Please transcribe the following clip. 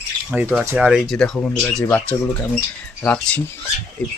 এই তো আছে। আর এই যে দেখো বন্ধুরা, যে বাচ্চাগুলোকে আমি রাখছি, এই।